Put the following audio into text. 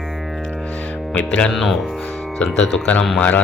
मित्रांनो, संत तुकाराम महाराज.